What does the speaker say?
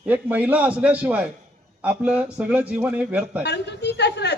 एक महिला असल्याशिवाय आपलं सगळं जीवन हे व्यर्थ आहे. परंतु ती कसरत.